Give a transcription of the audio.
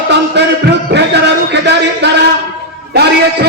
গণতন্ত্রের বিরুদ্ধে যারা রুখে দাঁড়িয়েছে।